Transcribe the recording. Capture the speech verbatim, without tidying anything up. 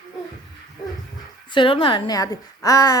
Söyle onlara ne hadi. Aa.